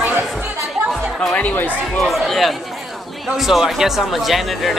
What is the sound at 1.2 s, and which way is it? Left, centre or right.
Speech, centre.